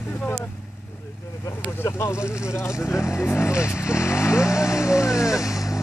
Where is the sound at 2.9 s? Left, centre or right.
Left.